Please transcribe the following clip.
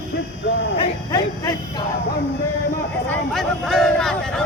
বন্দে মাতরম।